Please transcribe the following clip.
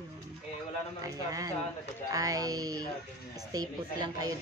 Eh, wala naman nagsabi Ayan. sa ano, dadaanan Ay, namin sila, ganyan. stay put lang kayo.